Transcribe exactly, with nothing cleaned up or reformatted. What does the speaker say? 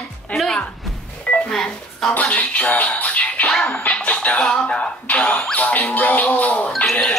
ลุย มา stop ก่อนนะ Stop, drop and roll.